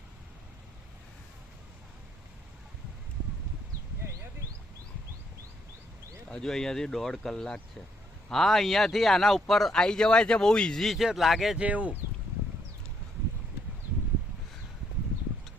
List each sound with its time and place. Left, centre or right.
4.0 s a sound: right
6.2 s speech: centre
11.5 s speech: centre